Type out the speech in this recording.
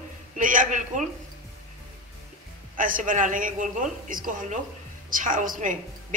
लोइया बिल्कुल ऐसे बना लेंगे गोल गोल। इसको हम लोग उसमें।